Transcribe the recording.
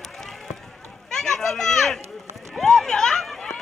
¡Venga, chicas! ¡Mírala!